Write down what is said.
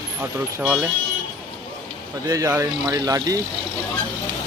Auto rickshaw वाले। और ये जा रही हमारी लाडी।